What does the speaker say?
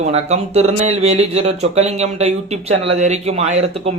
வணக்கம். திருநெல்வேலி ஜோதிடர் Chockalingam YouTube channel அது வரைக்கும் 1000க்கும்.